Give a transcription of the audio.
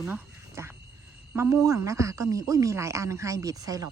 เนาะจ้ะ มะม่วงนะคะ ก็มีอุ้ยมีหลายอันไฮบริดไซรอป